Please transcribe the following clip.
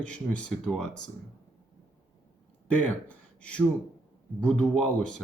Ситуації. Те, що будувалося.